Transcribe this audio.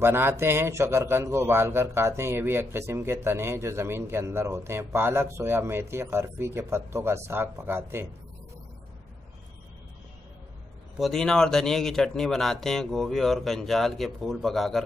बनाते हैं। शकरकंद को उबालकर खाते हैं। ये भी एक किस्म के तने हैं जो ज़मीन के अंदर होते हैं। पालक, सोया, मेथी, खरफी के पत्तों का साग पकाते हैं। पुदीना और धनिया की चटनी बनाते हैं। गोभी और कंजाल के फूल पकाकर।